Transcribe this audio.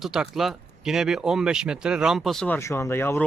Takla yine bir 15 metre rampası var şu anda yavru.